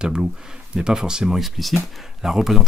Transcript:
Tableau n'est pas forcément explicite. La représentation